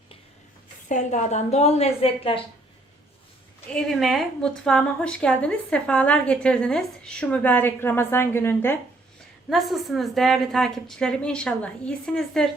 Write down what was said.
Selda'dan doğal lezzetler. Evime, mutfağıma hoş geldiniz, sefalar getirdiniz şu mübarek Ramazan gününde. Nasılsınız değerli takipçilerim? İnşallah iyisinizdir.